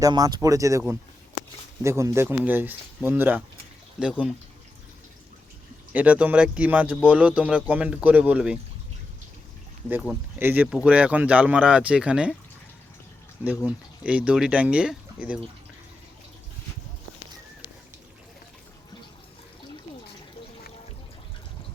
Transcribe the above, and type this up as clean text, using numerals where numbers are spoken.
এটা মাছ পড়েছে, দেখুন দেখুন দেখুন গাইস, বন্ধুরা দেখুন, এটা তোমরা কি মাছ বলো, তোমরা কমেন্ট করে বলবে। দেখুন এই যে পুকুরে এখন জাল মারা আছে এখানে, দেখুন এই দড়ি টাঙ্গিয়ে, এই দেখুন।